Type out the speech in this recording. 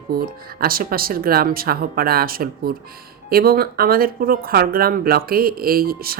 আশেপাশের গ্রাম শাহপাড়া, আসলপুর এবং আমাদের পুরো খড়গ্রাম ব্লকেই এই